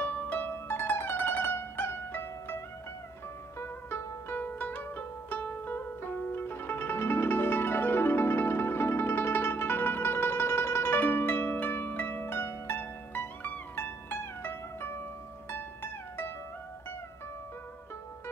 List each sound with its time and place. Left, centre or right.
0.0 s music: left